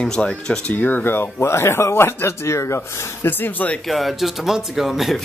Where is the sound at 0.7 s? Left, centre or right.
Left.